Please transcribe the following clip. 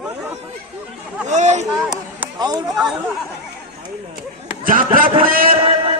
যাত্রাপুরের।